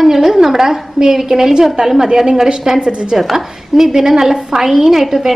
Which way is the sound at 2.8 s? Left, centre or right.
Right.